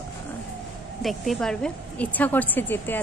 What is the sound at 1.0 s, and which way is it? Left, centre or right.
A woman's voice, centre.